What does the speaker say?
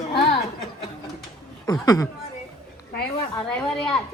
हा, रविवार आहे आज.